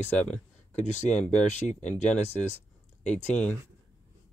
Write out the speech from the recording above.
7. Could you see in Bereshit in Genesis 18?